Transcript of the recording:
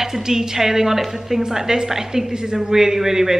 Better detailing on it for things like this, but I think this is a really, really, really